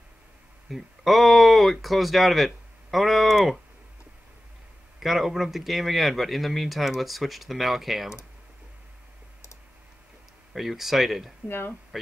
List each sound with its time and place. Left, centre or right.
0.7 s speech: centre
5.0 s speech: centre
10.5 s speech: centre
11.4 s speech: left
11.9 s speech: centre